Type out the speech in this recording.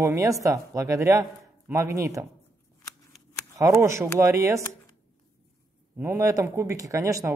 Места благодаря магнитам. Хороший углорез. Ну, на этом кубике, конечно,